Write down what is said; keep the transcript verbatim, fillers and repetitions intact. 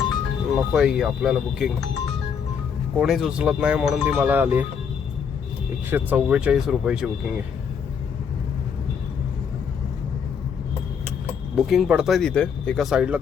नको आहे आपल्याला बुकिंग, कोणीच उचलत नाही म्हणून ती मला आली. एकशे चव्वेचाळीस रुपयाची बुकिंग आहे. बुकिंग पडतायत इथे एका साईडला.